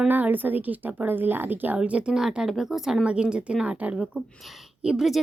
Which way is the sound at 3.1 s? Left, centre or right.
Centre.